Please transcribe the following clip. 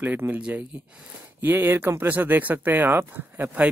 Plate मिल जाएगी। ये air compressor देख सकते हैं आप, FI।